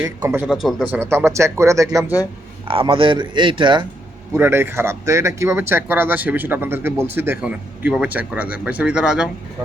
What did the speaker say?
কম্প্রেসারটা চলতেছে না। তো আমরা চেক করে দেখলাম যে আমাদের এইটা পুরোটাই খারাপ। তো এটা কিভাবে চেক করা যায় সে বিষয়টা আপনাদেরকে বলছি, দেখুন কিভাবে চেক করা যায়। ভাই ভিতরে আ যাও।